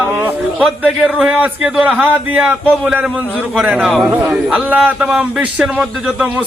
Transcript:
প্রত্যেকের রুহে আজকে তোর হাত দিয়া কবুলের মঞ্জুর করে নাও। আল্লাহ, তামাম বিশ্বের মধ্যে যত।